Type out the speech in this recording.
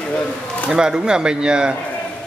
Nhưng mà đúng là mình.